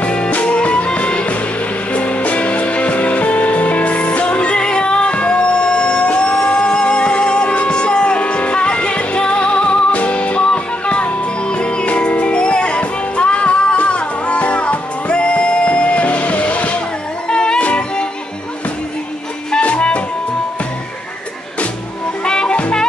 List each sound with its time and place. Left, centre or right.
0.0 s music: left
11.8 s music: left
17.3 s music: left
17.6 s music: left
19.6 s music: left
22.2 s music: left